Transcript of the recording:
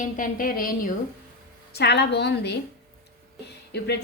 ఏంటంటే రేణ్యూ చాలా బాగుంది. ఇప్పుడైతే.